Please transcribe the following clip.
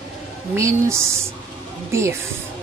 Minced beef.